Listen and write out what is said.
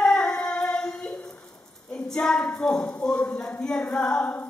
En charcos por la tierra.